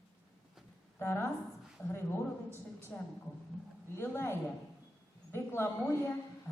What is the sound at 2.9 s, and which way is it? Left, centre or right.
Speech, centre.